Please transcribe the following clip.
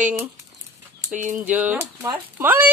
Linjo. Mali.